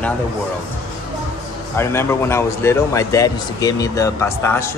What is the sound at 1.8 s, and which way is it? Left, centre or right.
A man's voice, centre.